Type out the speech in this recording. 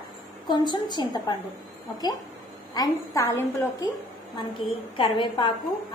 కొంచెం చింతపండు. Okay, and తాలింపులోకి మనకి కరివేపాకు,